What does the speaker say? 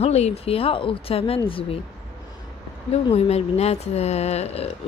مهلين فيها وثمن زوين. المهم البنات.